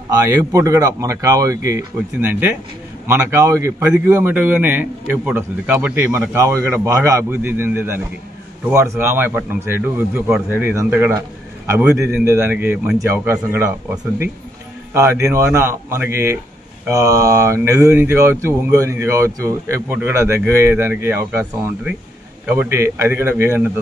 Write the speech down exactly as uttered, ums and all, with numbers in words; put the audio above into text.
ఆ ఎయిర్పోర్ట్ కూడా మన కావలికి వచ్చిందంటే మన కావలికి పది కిలోమీటర్లోనే ఎయిర్పోర్ట్ వస్తుంది. కాబట్టి మన కావలి కూడా బాగా అభివృద్ధి చెందేదానికి towards Ramayapatnam side, Rudrakota side ఇదంతా కూడా అభివృద్ధి చెందేదానికి మంచి అవకాశం కూడా వస్తుంది. దీనివలన మనకి నెల్లూరు నుంచి కావచ్చు, ఒంగోలు నుంచి కావచ్చు ఎయిర్పోర్ట్ కూడా దగ్గర అయ్యేదానికి అవకాశం ఉంటుంది. కాబట్టి అది కూడా వీలైనంత.